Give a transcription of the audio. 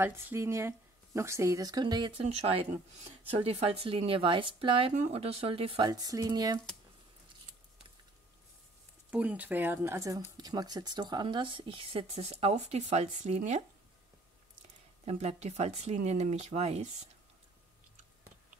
Falzlinie noch sehe. Das könnt ihr jetzt entscheiden. Soll die Falzlinie weiß bleiben oder soll die Falzlinie bunt werden? Also ich mag es jetzt doch anders. Ich setze es auf die Falzlinie. Dann bleibt die Falzlinie nämlich weiß.